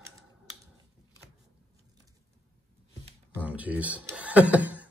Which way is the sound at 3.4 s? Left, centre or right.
Centre.